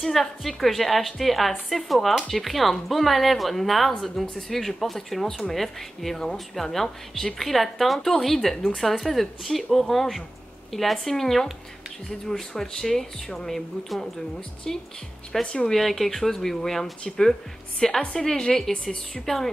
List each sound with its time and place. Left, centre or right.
0.0 s speech: centre
13.8 s speech: centre
14.7 s speech: centre
15.4 s speech: left
15.7 s speech: centre